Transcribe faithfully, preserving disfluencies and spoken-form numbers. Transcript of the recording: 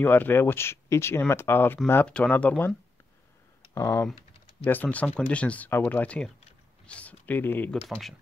Array which each element are mapped to another one um, based on some conditions I will write here. It's really good function.